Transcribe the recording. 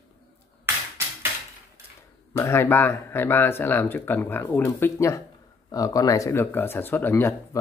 Mã 23, 23 sẽ làm chiếc cần của hãng Olympic nhá. Con này sẽ được sản xuất ở Nhật.